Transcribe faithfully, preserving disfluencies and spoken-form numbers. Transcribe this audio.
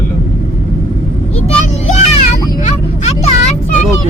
ഇതല്ല, ആ. അത് നോക്കി.